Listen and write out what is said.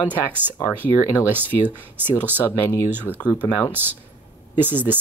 Contacts are here in a list view. See little submenus with group amounts. This is the